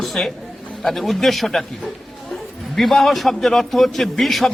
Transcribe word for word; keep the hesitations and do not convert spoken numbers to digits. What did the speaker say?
তাদের উদ্দেশ্যটা কি? বিবাহ শব্দের অর্থ হচ্ছে বি শব্দ।